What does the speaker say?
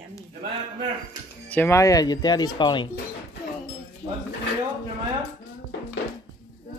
Jeremiah, come here. Jeremiah, your daddy's calling. Want some cereal, Jeremiah?